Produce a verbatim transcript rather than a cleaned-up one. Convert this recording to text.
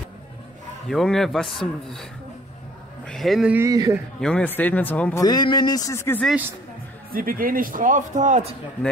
Junge, was zum... Henry! Junge, Statement zur Homeparty. Film mir nicht das Gesicht! Sie begehen eine Straftat! Nee.